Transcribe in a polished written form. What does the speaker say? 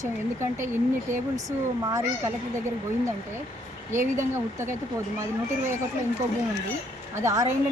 ఎందుకంటే ఇన్ని టేబుల్స్ మారి కలెక్టర్ దగ్గరికి పోయిందంటే ఏ విధంగా ఉత్తకైతే పోదు. మాది 121లో ఇంకో భూమి ఉంది, అది 6 ఏళ్ళ.